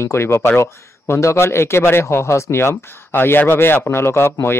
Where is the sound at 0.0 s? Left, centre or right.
Left.